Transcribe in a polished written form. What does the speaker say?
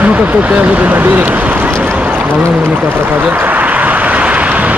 Но как только я выйду на берег, волна наверняка пропадет.